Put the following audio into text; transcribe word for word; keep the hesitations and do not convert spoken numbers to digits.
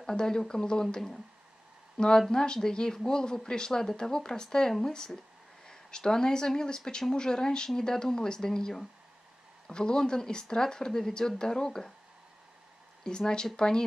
О далеком Лондоне. Но однажды ей в голову пришла до того простая мысль, что она изумилась, почему же раньше не додумалась до нее. В Лондон из Стратфорда ведет дорога, и значит, по ней.